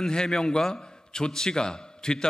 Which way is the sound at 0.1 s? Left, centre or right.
Centre.